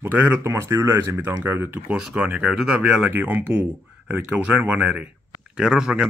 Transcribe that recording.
Mutta ehdottomasti yleisin, mitä on käytetty koskaan ja käytetään vieläkin, on puu, eli usein vaneri. Kerrosrakentamisen.